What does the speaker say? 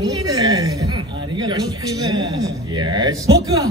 ありがとう、スティーブン。 Yes. 僕は。